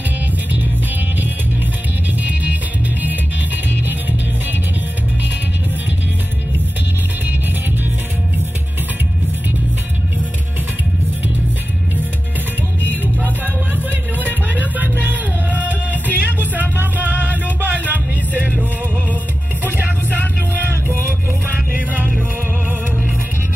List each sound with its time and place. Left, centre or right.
12.9 s music: right